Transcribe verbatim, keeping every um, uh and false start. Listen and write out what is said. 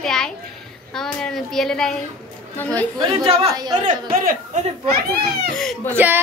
आई हम घर में पियले नहीं मम्मी। अरे जावा, अरे अरे अरे। चाय।